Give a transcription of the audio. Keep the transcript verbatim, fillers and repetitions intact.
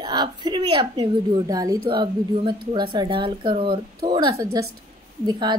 आप फिर भी आपने वीडियो डाली तो आप वीडियो में थोड़ा सा डालकर और थोड़ा सा जस्ट दिखा।